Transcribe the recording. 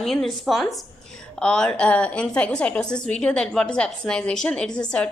Immune response or in phagocytosis video that what is opsonization. It is a